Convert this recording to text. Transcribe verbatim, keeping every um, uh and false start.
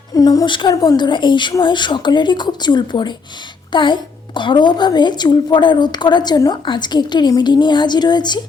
নমস্কার বন্ধুরা, এই সময় সকলেরই খুব চুল পড়ে, তাই ঘরোয়াভাবে চুল পড়া রোধ করার জন্য আজকে একটি রেমেডি নিয়ে হাজির হয়েছি।